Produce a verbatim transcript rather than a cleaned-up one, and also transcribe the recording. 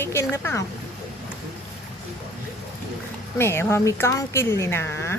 กินหรือเปล่า แหมพอมีกล้องกินเลยนะ